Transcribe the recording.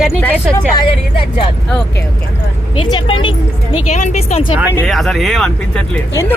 Journey చేసి వచ్చారు. జరిగింది, అది చాలు. ఓకే ఓకే, మీరు చెప్పండి, మీకేమనిపిస్తుంది చెప్పండి. అసలు ఏం అనిపించట్లేదు. ఎందుకు?